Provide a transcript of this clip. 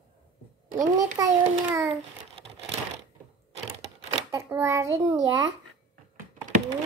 Ini Tayonya. Kita keluarin ya.